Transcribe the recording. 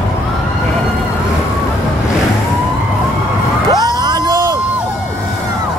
Caralho!